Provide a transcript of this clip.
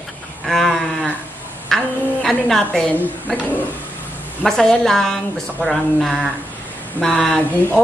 Ang ano natin, maging masaya lang, gusto ko lang na maging